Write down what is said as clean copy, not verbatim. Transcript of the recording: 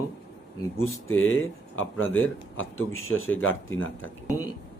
বুঝতে আপনাদের আত্মবিশ্বাসে ঘাটতি না থাকে।